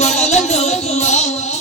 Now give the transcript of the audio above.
ಕೊಡಲನೋದುವ.